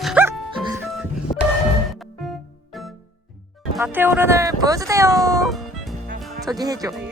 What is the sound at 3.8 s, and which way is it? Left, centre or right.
Speech, centre.